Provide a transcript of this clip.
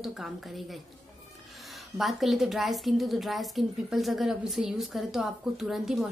तो काम करेगा ही। बात कर लेते ड्राई स्किन, तो dry skin peoples अगर आप इसे यूज़ करें तो आपको तुरंत ही।